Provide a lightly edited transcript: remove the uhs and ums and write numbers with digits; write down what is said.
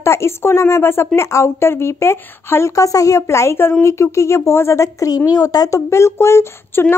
इसको ना मैं बस अपने आउटर we पे हल्का सा ही अप्लाई करूंगी क्योंकि ये बहुत ज़्यादा क्रीमी होता है, तो बिल्कुल चुन्ना।